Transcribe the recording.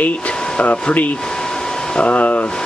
8 pretty